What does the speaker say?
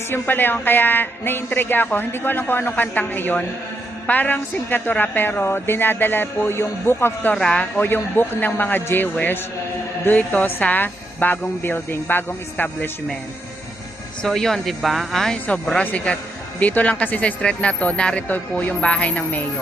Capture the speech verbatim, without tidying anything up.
Yung pala yun, kaya naiintriga ako. Hindi ko alam kung anong kantang iyon. Parang Simchat Torah pero dinadala po yung Book of Torah o yung book ng mga Jewish dito sa bagong building, bagong establishment. So yun, 'di ba? Ay, sobra sikat. Dito lang kasi sa street na to, narito po yung bahay ng mayor.